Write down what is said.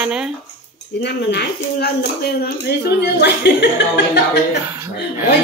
Nữa. Chị Năm hồi nãy kêu lên đâu kêu nữa. Đi xuống dưới quay. Ủa.